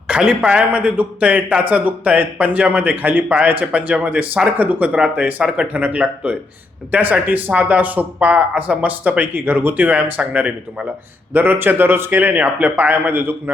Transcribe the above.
खाली पायामध्ये दुखतंय, टाचा दुखतायत, पंजामध्ये, खाली पायाच्या पंजामध्ये सारखं दुखत राहतंय, सारखं ठणक लागतोय. त्यासाठी साधा सोप्पा असा मस्तपैकी घरगुती व्यायाम सांगणार आहे मी तुम्हाला. दररोजच्या दररोज केल्याने आपल्या पायामध्ये दुखणं.